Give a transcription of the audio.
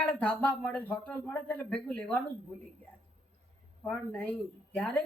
ધાબા મળે, હોટલ મળે છે, એટલે ભેગું લેવાનું જ ભૂલી ગયા. પણ નહીં, ત્યારે.